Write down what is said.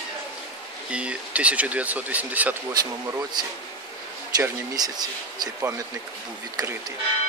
І в 1988 році, в червні місяці, цей пам'ятник був відкритий.